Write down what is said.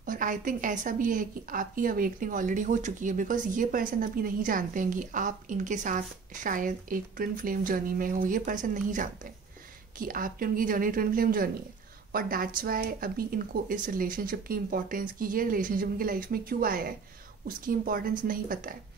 और I think ऐसा भी है कि आपकी अवेकनिंग ऑलरेडी हो चुकी है, because ये पर्सन अभी नहीं जानते हैं कि आप इनके साथ शायद एक twin flame journey में हो। ये पर्सन नहीं जानते हैं कि आपकी उनकी journey twin flame journey है, और that's why अभी इनको इस रिलेशनशिप की इंपॉर्टेंस, कि ये रिलेशनशिप उनकी लाइफ में क्यों आया है, उसकी इंपॉर्टेंस नहीं पता है।